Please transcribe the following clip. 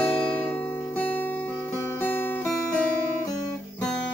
(no speech)